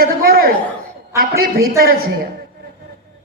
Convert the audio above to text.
સદગુરુ આપણી ભીતર છે.